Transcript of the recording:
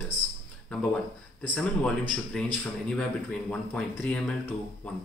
Number 1, the semen volume should range from anywhere between 1.3 ml to 1.